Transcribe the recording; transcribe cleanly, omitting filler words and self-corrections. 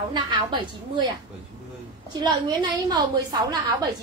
Là áo 790 à? 790. Chị Lợi Nguyễn này M16 là áo 790.